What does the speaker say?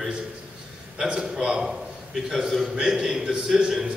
That's a problem because they're making decisions.